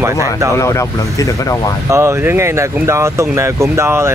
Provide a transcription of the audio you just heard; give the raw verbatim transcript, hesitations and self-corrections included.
Đúng rồi, lâu lâu đo một lần chứ đừng có đo hoài. Ờ, chứ ngày nào cũng đo, tuần nào cũng đo.